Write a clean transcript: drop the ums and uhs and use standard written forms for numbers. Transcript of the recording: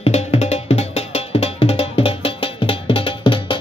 (no speech)